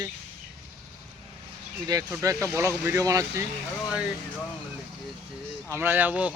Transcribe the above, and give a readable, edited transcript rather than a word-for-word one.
যে ছোট্ট একটা ব্লগ ভিডিও বানাচ্ছি। আমরা যাব।